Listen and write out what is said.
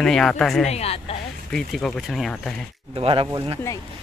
नहीं आता है। नहीं आता है। प्रीति को कुछ नहीं आता है। दोबारा बोलना। नहीं।